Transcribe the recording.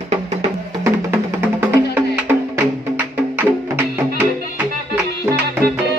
(no speech)